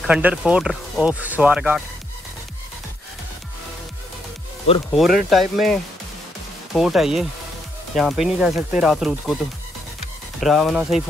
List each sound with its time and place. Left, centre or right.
0.0 s speech: centre
4.9 s speech: centre
10.4 s speech: centre